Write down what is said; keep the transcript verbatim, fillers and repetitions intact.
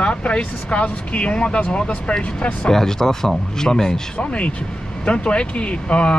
Para esses casos que uma das rodas perde tração. Perde tração, justamente. Isso, somente. Tanto é que ah,